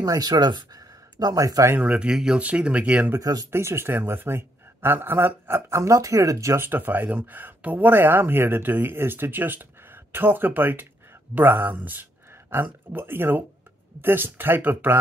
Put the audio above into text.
My sort of, not my final review, you'll see them again because these are staying with me. And I'm not here to justify them, but what I am here to do is to just talk about brands. And, you know, this type of brand.